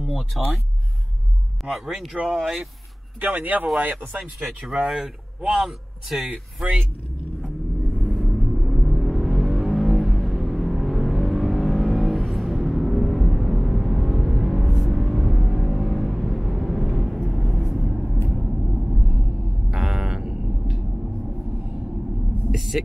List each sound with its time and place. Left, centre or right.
0.0 s speech: centre
1.7 s speech: centre
3.2 s speech: right
4.1 s speech: centre
4.8 s a man's voice: centre
6.2 s speech: centre
7.4 s vehicle: centre
12.6 s music: centre
18.3 s vehicle: centre
19.7 s a sound: centre
22.5 s a sound: centre